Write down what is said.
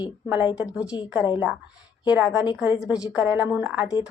मला येतात भजी करायला. हे रागाने खरेच भजी करायला म्हणून आत येत.